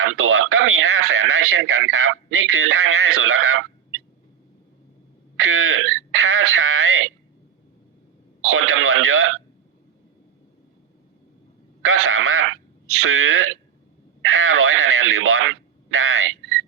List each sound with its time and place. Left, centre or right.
0.0 s speech: right
5.4 s speech: right
8.4 s speech: right
11.8 s speech: right